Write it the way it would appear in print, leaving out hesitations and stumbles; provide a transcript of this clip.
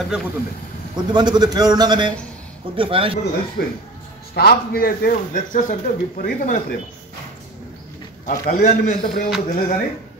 అయిపోతుండే. కొద్దిమంది కొద్దిగా క్లేవర్ ఉండగానే కొద్దిగా ఫైనాన్షియల్ కలిసిపోయింది. స్టాఫ్ మీద అయితే లెక్చర్స్ అంటే విపరీతమైన ప్రేమ. ఆ తల్లిదండ్రుల మీద ఎంత ప్రేమ ఉంటుందో తెలియదు కానీ.